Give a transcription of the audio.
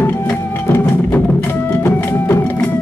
(no speech)